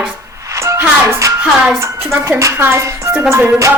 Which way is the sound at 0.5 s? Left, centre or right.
Right.